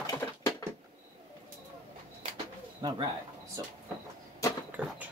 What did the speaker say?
Alright, so Kurt.